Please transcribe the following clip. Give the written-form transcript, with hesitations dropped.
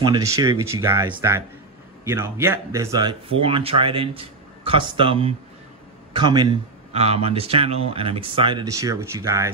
Wanted to share it with you guys that, you know, yeah, there's a Voron Trident custom coming on this channel, and I'm excited to share it with you guys.